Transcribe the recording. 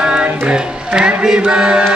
Happy birthday.